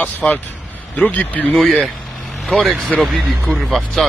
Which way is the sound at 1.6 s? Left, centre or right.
Centre.